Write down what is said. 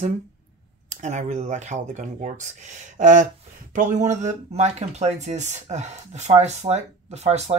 And I really like how the gun works. Probably one of my complaints is the fire select.